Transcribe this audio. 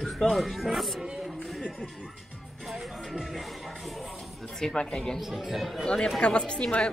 Устала, что? Zählt man kein Geld. Ладно, я пока вас поснимаю.